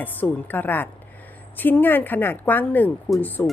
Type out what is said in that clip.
80 กะรัต ชิ้นงานขนาดกว้าง1คูณสู